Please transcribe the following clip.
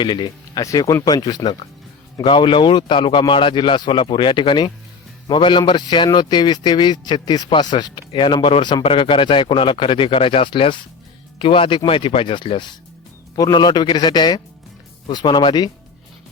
केलेले असे एकूण 25 नग. गाव लवूळ, तालुका माढा, जिल्हा सोलापूर या ठिकाणी. मोबाईल नंबर 9623233665 या नंबरवर संपर्क करायचा आहे कोणाला खरेदी करायचा असल्यास किंवा अधिक माहिती पाहिजे असल्यास. पूर्ण लॉट विक्रीसाठी आहे उस्मानाबादी.